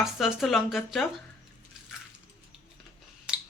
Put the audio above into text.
আস্তে আস্তে লঙ্কার চপ।